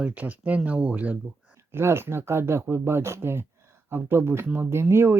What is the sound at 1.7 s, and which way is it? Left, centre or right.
Speech, right.